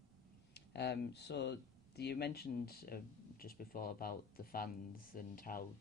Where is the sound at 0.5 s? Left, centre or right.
Left.